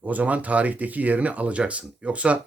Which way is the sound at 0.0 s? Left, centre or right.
Right.